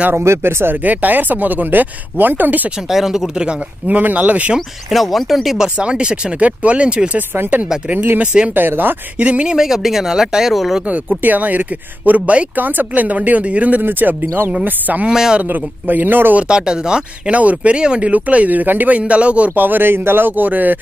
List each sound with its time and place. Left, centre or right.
0.2 s speech: right
0.8 s speech: right
2.9 s speech: centre
3.8 s speech: right
4.6 s speech: centre
5.8 s speech: right
7.2 s speech: right
9.2 s speech: right; by 10.8 s centre
11.2 s speech: right
12.5 s speech: right
15.0 s speech: centre
15.4 s speech: right
16.3 s speech: centre; by 20.8 s right